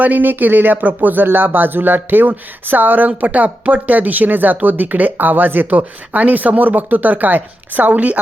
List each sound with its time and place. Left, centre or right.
0.0 s speech: right